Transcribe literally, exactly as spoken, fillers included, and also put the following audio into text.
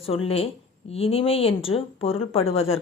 சொல்லே இனிமை என்று பொருள்படுவதற்கு.